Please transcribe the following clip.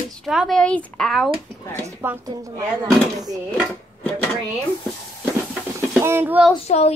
Strawberries, ow. Sorry. Just bumped into my And there's going to be whipped cream. And we'll show